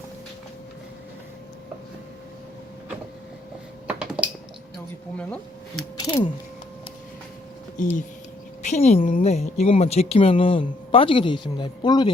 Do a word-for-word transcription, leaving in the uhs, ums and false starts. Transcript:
여기 보면은 이 핀, 이 핀이 있는데 이것만 제끼면은 빠지게 돼 있습니다. 볼로 돼.